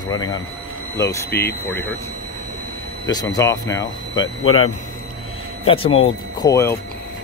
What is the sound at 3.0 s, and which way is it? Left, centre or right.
Speech, centre.